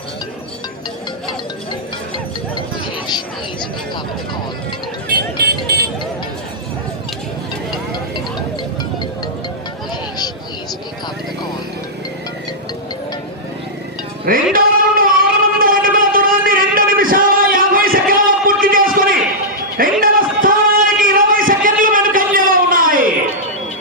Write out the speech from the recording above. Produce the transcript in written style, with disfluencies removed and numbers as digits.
Mahesh, please pick up the call. Mahesh, please pick up the call. రెండవ round 600 అడుగుల దూరాన్ని 2 నిమిషాల 50 సెకండ్ల పూర్తి చేసుకుని రెండవ స్థానానికి 20 సెకండ్లు వెనుకంజలో ఉన్నాయి.